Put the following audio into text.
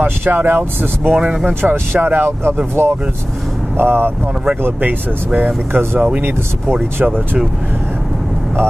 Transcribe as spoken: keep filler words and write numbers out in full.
My shout outs this morning. I'm gonna try to shout out other vloggers uh, on a regular basis, man, because uh, we need to support each other too. Uh,